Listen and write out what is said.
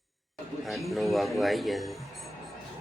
8-9 વાગવા આવી ગયા છે.